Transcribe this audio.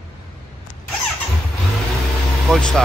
Cold start.